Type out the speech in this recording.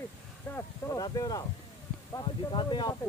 बताते हो ना, दिखाते हैं आपको।